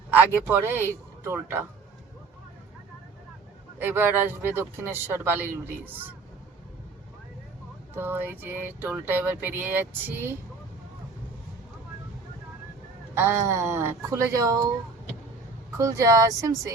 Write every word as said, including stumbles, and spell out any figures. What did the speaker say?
আগে পরে এই টোলটা। এবার আসবে দক্ষিণেশ্বর বালির ব্রিজ। তো এই যে টোলটা এবার পেরিয়ে যাচ্ছি। খুলে যাও, খুল যা সিমসিম।